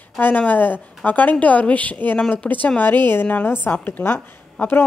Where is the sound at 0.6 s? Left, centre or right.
Left.